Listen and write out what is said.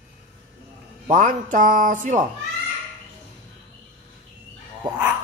Pancasila.